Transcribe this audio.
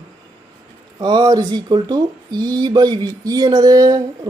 R is equal to E by V. E என்னது?